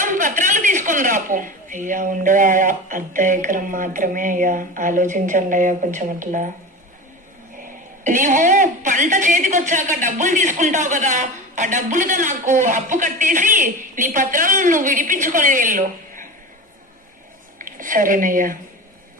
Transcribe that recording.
పత్రాలు తీసుకొని రాపో. అయ్యా, ఉండదు అర్ధ ఎకరం మాత్రమే అయ్యా, ఆలోచించండి అయ్యా కొంచెం అట్లా. నీవు పంట చేతికొచ్చాక డబ్బులు తీసుకుంటావు కదా, ఆ డబ్బులతో నాకు అప్పు కట్టేసి నీ పత్రాలను నువ్వు విడిపించుకొని వెళ్ళు. సరేనయ్యా.